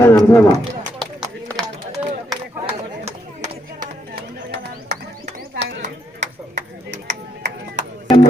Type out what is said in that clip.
Narasamma.